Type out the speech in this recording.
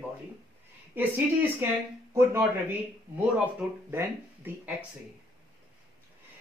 Body. A CT scan could not reveal more of truth than the X-ray.